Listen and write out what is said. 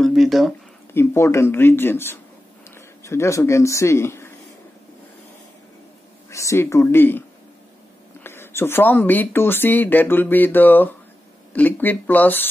Will be the important regions. So just you can see C to D. So from B to C, that will be the liquid plus.